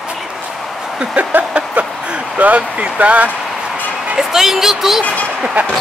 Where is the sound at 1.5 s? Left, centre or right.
Right.